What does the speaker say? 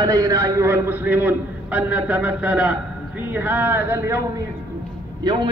علينا أيها المسلمون أن نتمثل في هذا اليوم، يوم.